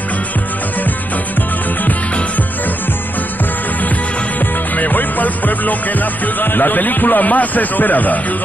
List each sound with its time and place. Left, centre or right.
4.7 s music: left